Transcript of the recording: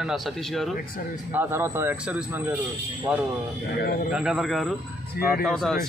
సతీష్ గారు, ఆ తర్వాత ex service man గారు వారు గంగాధర్ గారు, ఆ తర్వాత.